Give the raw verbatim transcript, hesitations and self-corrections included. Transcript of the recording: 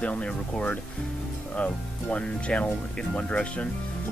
They only record uh, one channel in one direction.